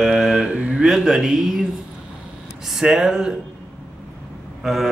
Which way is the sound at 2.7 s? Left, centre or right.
Centre.